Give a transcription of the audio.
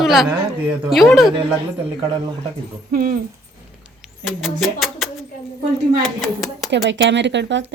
तुला. ना, ते एवढं? द्यायला लागलं, त्यांनी काढायला नको टाकील तो. त्या बाई कॅमेरेकडे बघ.